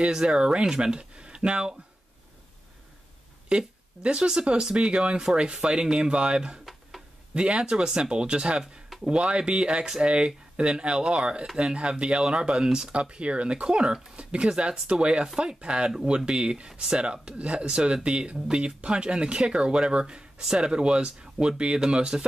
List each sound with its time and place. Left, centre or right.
0.0 s speech: right
3.4 s speech: right
12.9 s speech: right